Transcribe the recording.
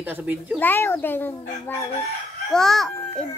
Sa video. Layo din bangko.